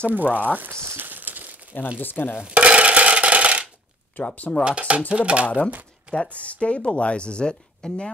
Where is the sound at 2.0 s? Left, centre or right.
Left.